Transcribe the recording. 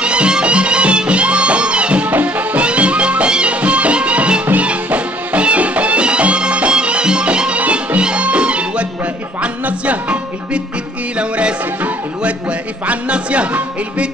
الواد واقف على الناصية، البت تقيلة وراسية. الواد واقف على الناصية، البت.